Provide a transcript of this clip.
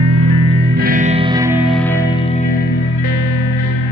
(no speech)